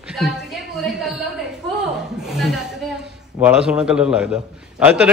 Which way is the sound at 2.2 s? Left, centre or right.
Centre.